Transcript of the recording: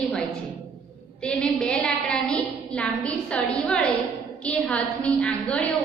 હોય છે. તેને બે લાકડાની લાંબી સળી વડે કે હાથની આંગળીઓ.